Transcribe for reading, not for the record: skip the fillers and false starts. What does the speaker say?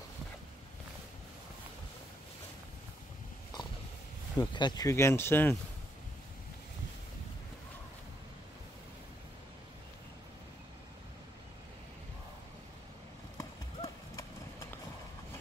We'll catch you again soon.